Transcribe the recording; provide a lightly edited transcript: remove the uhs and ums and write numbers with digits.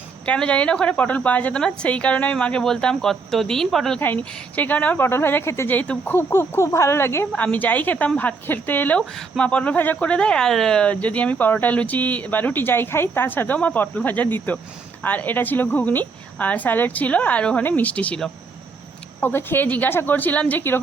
কেন জানি না ওখানে পটল পাওয়া যেত না, সেই কারণে আমি মাকে বলতাম কতদিন পটল খাইনি, সেই কারণে আমার পটল ভাজা খেতে যেহেতু খুব খুব খুব ভালো লাগে। আমি যাই খেতাম, ভাত খেতে এলেও মা পটল ভাজা করে দেয়, আর যদি আমি পরোটা লুচি বা রুটি যাই খাই তার সাথেও মা পটল ভাজা দিত। আর এটা ছিল ঘুগনি, আর স্যালাড ছিল, আর ওখানে মিষ্টি ছিল। ওকে খেয়ে জিজ্ঞাসা করছিলাম যে কীরকম।